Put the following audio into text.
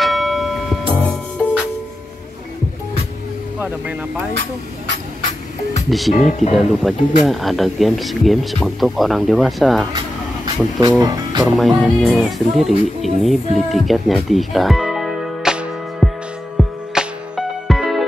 Oh, ada main apa itu? Di sini tidak lupa juga ada games-games untuk orang dewasa. Untuk permainannya sendiri, ini beli tiketnya di.